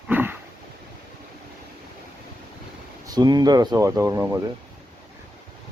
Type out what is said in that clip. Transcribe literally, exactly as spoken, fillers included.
सुंदर असं वातावरणामध्ये.